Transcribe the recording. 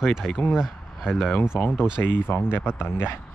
佢哋提供呢係兩房到四房嘅不等嘅。